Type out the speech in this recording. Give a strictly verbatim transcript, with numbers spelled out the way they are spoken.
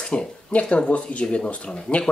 Schnie. Niech ten włos idzie w jedną stronę. Nie.